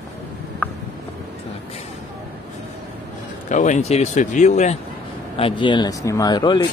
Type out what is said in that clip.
Так. Кого интересуют виллы, отдельно снимаю ролик.